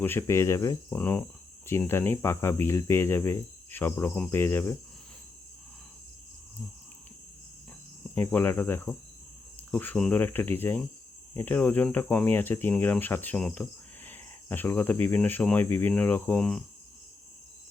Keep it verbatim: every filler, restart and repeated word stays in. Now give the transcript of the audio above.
বসে পেয়ে যাবে, কোনো চিন্তা নেই। পাকা বিল পেয়ে যাবে, সব রকম পেয়ে যাবে। এই পলাটা দেখো, খুব সুন্দর একটা ডিজাইন। এটার ওজনটা কমই আছে, তিন গ্রাম সাতশো মতো। আসল কথা, বিভিন্ন সময় বিভিন্ন রকম।